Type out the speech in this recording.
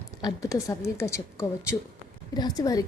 అద్భుత సమయంగా చెప్పుకోవచ్చు. ఈ రాశి వారికి.